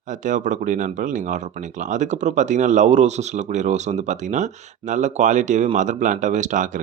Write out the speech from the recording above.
அது தேவைப்படக்கூடிய நண்பர்கள் நீங்கள் ஆர்டர் பண்ணிக்கலாம். அதுக்கப்புறம் பார்த்தீங்கன்னா லவ் ரோஸ்னு சொல்லக்கூடிய ரோஸ் வந்து பார்த்திங்கன்னா நல்ல குவாலிட்டியாகவே மதர் பிளான்ட்டாகவே ஸ்டாக்.